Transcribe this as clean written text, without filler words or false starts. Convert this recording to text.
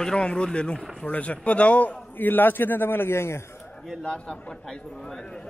सोच रहा हूँ अमरूद ले लूँ थोड़े से। बताओ ये लास्ट कितने तक में लग जाएंगे? ये लास्ट आपको 28 रुपये में लग जाएगा।